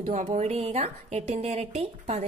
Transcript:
ഇത് അവോയ്ഡ് ചെയ്യുക. 8ന്റെ ഇരട്ടി 16.